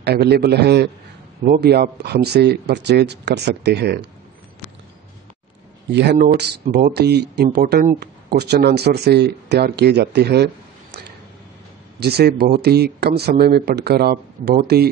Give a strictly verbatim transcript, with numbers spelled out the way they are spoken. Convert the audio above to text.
Available हैं, वो भी आप हमसे परचेज कर सकते हैं। यह नोट्स बहुत ही important question answer से तैयार किए जाते हैं, जिसे बहुत ही कम समय में पढ़कर आप बहुत ही।